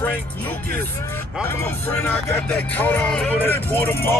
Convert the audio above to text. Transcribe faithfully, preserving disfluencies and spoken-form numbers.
Frank Lucas. I'm a friend, I got that coat on, nigga, they pull them.